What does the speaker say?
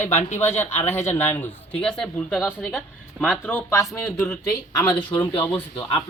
বান্টি বাজার, 2500 নারায়ণগঞ্জ, ঠিক আছে? ভুলতা গাছ থেকে মাত্র 5 মিনিট দূরত্বেই আমাদের শোরুমটি অবস্থিত।